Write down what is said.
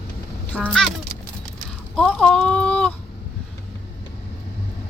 ปัง อัน โอ้โอ